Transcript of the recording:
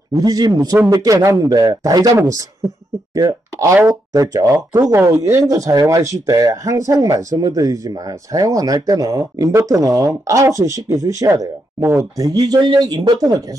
우리 집 무선 몇 개 해놨는데 다 잊어먹었어. 아웃 됐죠. 그리고 이런 거 사용하실 때 항상 말씀을 드리지만 사용 안 할 때는 인버터는 아웃을 시켜 주셔야 돼요. 뭐 대기전력 인버터는 계속.